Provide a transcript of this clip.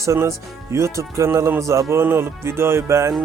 YouTube kanalımıza abone olup videoyu beğenmeyi